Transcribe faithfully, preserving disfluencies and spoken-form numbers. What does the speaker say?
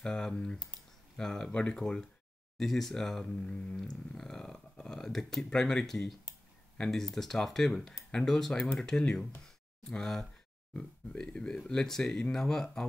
um, uh, what do you call, this is um, uh, the key, primary key, and this is the staff table. And also I want to tell you, uh, let's say in our,